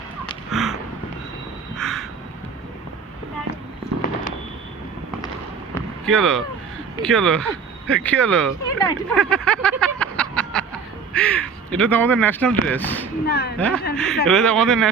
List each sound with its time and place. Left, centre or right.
0.5 s a sound: centre
1.7 s crow: centre
4.0 s fireworks: left
5.7 s a sound: centre
7.0 s speech: centre
13.2 s speech: left
13.6 s speech: centre